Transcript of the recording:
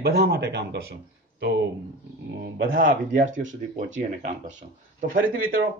બધા માટે કામ કરશું, તો બધા વિદ્યાર્થીઓ સુધી પહોંચી અને કામ કરશું. તો ફરીથી મિત્રો.